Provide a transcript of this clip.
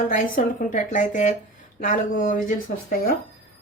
Rice వండుకుంటే ఎట్లయితే 4 whistles వస్తాయో.